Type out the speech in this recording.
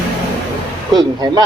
เพิ่งให้มา